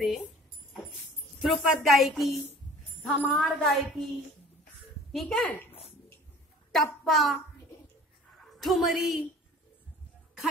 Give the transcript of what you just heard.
ध्रुपद गायकी, धमार गायकी, ठीक है, टप्पा, ठुमरी।